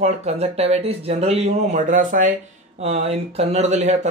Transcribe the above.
Called conjunctivitis. Generally, Madras eye in ಕನ್ನಡದಲ್ಲಿ ಹೇಳ್ತಾರೆ.